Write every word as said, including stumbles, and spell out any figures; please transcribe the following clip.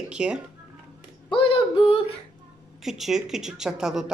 Peki. Bu da büyük. Küçük, küçük çatalı da.